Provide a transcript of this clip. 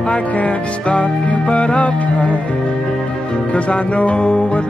I can't stop you, but I'll try, 'cause I know what.